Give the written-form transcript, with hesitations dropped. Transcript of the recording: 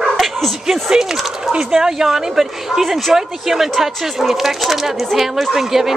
As you can see, he's now yawning, but he's enjoyed the human touches and the affection that his handler's been giving.